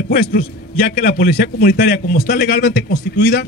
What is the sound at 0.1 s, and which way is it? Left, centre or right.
A man's voice, left.